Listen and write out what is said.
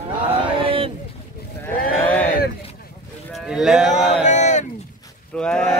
9, 10, 11, 12.